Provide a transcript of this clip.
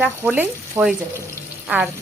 হলেই হয়ে যাবে। আর।